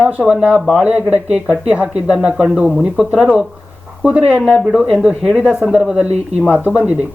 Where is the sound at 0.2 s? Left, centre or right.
Centre.